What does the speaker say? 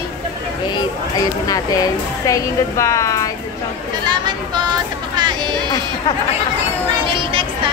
Wait, ayusin natin. Saying goodbye to Chongqing. Salamat po sa pagkain. Till next time.